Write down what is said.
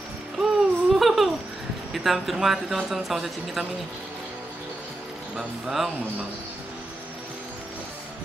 Kita hampir mati teman-teman sama cacing hitam ini. Bambang, Bambang.